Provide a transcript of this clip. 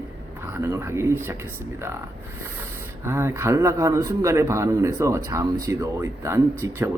반응을 하기 시작했습니다. 갈라가는 순간에 반응을 해서 잠시 더 일단 지켜보도록.